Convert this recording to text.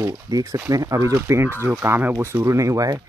देख सकते हैं अभी जो पेंट जो काम है वो शुरू नहीं हुआ है।